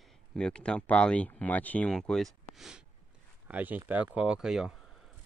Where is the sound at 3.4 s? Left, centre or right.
Right; by 4.7 s centre.